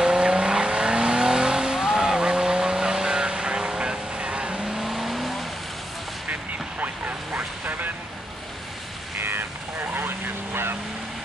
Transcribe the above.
Robert Lopez out there trying to best his 50.047, and Paul Owen just left.